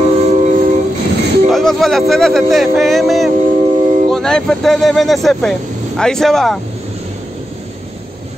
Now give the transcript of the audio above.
Tolvas balaceras de TFM con AFT de BNSF. Ahí se va.